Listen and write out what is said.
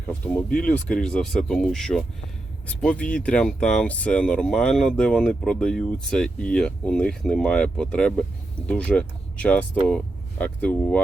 Автомобілів, скоріш за все, тому що з повітрям там все нормально, де вони продаються, і у них немає потреби дуже часто активувати.